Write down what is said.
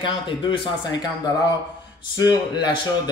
et 250 $ sur l'achat de